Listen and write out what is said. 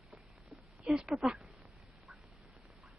Yes, Papa.